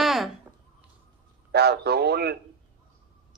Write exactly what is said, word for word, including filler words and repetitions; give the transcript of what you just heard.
เก้าศูนย์